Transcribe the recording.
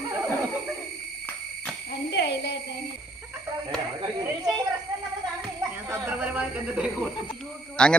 എന്റെ കയ്യിലെ തേങ്ങ. അങ്ങനെ.